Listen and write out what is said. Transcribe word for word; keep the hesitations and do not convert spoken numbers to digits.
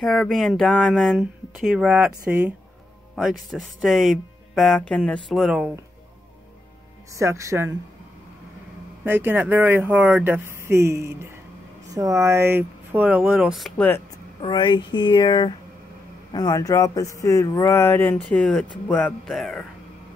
Caribbean Diamond T. Ratzi likes to stay back in this little section, making it very hard to feed. So I put a little slit right here. I'm gonna drop his food right into its web there.